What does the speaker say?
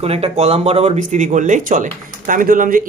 কোনো একটা কলাম বরাবর বিস্তৃতি করলেই চলে। তা আমি ধরলাম যে।